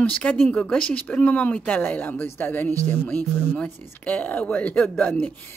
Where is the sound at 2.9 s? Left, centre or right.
Centre.